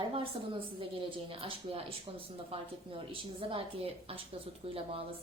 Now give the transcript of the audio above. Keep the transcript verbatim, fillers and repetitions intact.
Varsa bunun size geleceğini, aşk veya iş konusunda fark etmiyor. İşinize belki aşkla, tutkuyla bağlısınız.